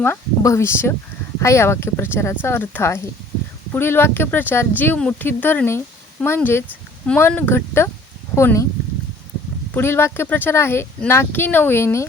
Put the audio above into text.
भविष्य हा या वाक्यप्रचाराचा अर्थ आहे. पुढील वाक्यप्रचार, जीव मुठीत धरणे म्हणजेच मन घट्ट होणे. पुढील वाक्यप्रचार आहे, नाकी नऊ येणे.